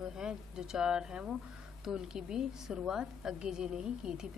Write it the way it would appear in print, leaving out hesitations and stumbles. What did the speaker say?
हैं, जो चार हैं वो, तो उनकी भी शुरुआत अज्ञेय जी ने ही की थी।